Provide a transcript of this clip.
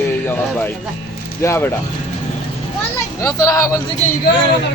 এই আমার ভাই, যা বেটা।